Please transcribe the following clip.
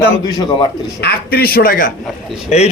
দাম 200 কম, 3800। 3800 টাকা। 3800। এই।